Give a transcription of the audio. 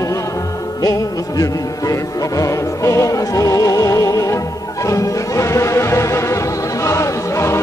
No desmiente jamás corazón.